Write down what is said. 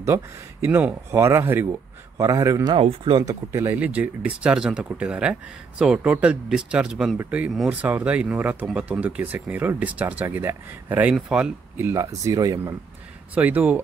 ಇನ್ನು ಹೊರಹರಿವನ್ನ ಔಟ್ಫ್ಲೋ ಅಂತ ಕೊಟ್ಟಿಲ್ಲ, ಇಲ್ಲಿ ಡಿಸ್ಚಾರ್ಜ್ ಅಂತ ಕೊಟ್ಟಿದ್ದಾರೆ. So total discharge ಬಂದುಬಿಟ್ಟು 3291 ಕ್ಯೂಸೆಕ್ ನೀರು ಡಿಸ್ಚಾರ್ಜ್ ಆಗಿದೆ. ರೈನ್ಫಾಲ್ ಇಲ್ಲ, 0 mm. ಸೊ ಇದು.